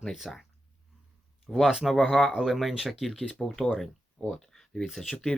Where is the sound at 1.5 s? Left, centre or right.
Centre.